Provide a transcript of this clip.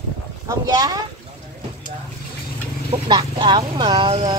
Không giá. Phúc đặt cho ổng mà.